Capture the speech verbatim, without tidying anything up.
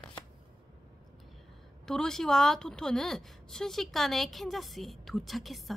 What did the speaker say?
도로시와 토토는 순식간에 캔자스에 도착했어요.